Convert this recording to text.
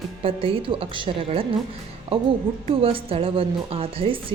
25 ಅಕ್ಷರಗಳನ್ನು ಅವು ಹುಟ್ಟುವ ಸ್ಥಳವನ್ನು ಆಧರಿಸಿ.